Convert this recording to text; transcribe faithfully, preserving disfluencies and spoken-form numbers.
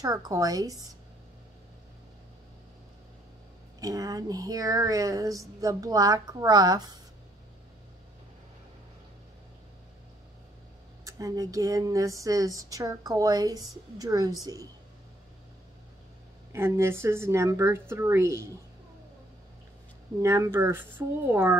Turquoise. And here is the black ruff. And again, this is turquoise druzy. And this is number three. Number four.